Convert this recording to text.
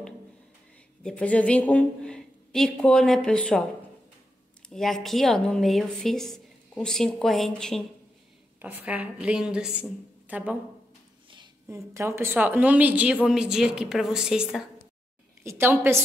Depois eu vim com picô, né, pessoal? E aqui, ó, no meio eu fiz com 5 correntinhas, pra ficar lindo assim, tá bom? Então, pessoal, não medi, vou medir aqui pra vocês, tá? Então, pessoal,